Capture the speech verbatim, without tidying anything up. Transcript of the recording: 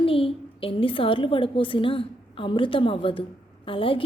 ఎన్నిసార్లు వడపోసినా అమృతం అవ్వదు. అలాగే.